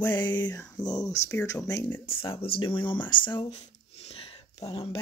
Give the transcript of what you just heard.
Way, a little spiritual maintenance I was doing on myself. But I'm back.